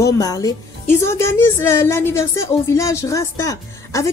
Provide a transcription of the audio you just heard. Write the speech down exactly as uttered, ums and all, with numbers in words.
Bob Marley. Ils organisent l'anniversaire au village Rasta avec